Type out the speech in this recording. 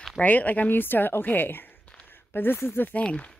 Right? Like I'm used to, okay, but this is the thing.